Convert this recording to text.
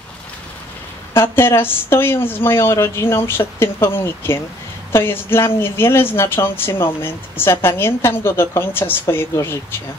A teraz stoję z moją rodziną przed tym pomnikiem. To jest dla mnie wiele znaczący moment. Zapamiętam go do końca swojego życia.